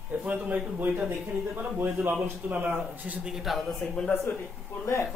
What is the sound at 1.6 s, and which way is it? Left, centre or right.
Speech, right.